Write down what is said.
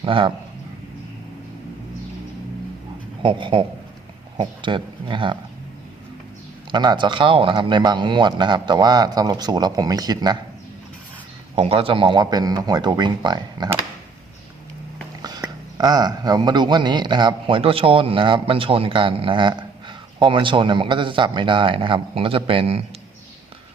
นะครับ 66 67นะครับ มันอาจจะเข้านะครับในบางงวดนะครับ แต่ว่าสำหรับสูตรแล้วผมไม่คิดนะ ผมก็จะมองว่าเป็นหวยตัววิ่งไปนะครับ เดี๋ยวมาดูงวดนี้นะครับ หวยตัวชนนะครับ มันชนกันนะฮะ พอมันชนเนี่ยมันก็จะจับไม่ได้นะครับ มันก็จะเป็น